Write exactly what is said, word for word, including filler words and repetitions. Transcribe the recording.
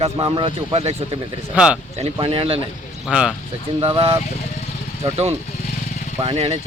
विकास महामंडळाचे उपाध्यक्ष होते मित्री साहेब. हा. त्यांनी पाणी आणलं नाही. हा. सचिन दादा झटवून पाणी आणण्याची.